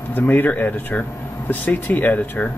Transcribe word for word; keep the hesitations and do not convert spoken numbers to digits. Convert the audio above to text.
The meter editor, the C T editor,